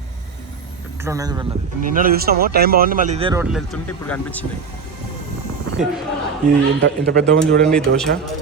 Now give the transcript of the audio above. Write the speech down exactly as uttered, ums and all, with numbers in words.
ఎట్లా ఉన్నాయి చూడండి అది. నిన్న చూసినాము, టైం బాగుంది. మళ్ళీ ఇదే రోడ్లో వెళ్తుంటే ఇప్పుడు కనిపించింది. ఇది ఇంత ఇంత పెద్దగా ఉంది చూడండి ఈ దోశ.